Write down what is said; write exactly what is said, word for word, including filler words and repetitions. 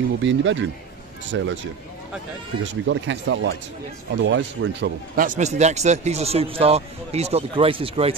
Will be in your bedroom to say hello to you. Okay. Because we've got to catch that light. Yes. Otherwise, we're in trouble. That's Mister Dexter. He's a superstar. He's got the greatest, greatest.